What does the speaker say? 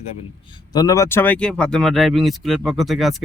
যাবেন। ধন্যবাদ সবাইকে। ফাতেমা ড্রাইভিং স্কুলের পক্ষ থেকে আজকে।